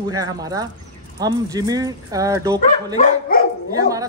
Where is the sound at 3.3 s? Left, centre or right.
Left.